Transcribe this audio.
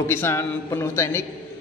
Lukisan penuh teknik.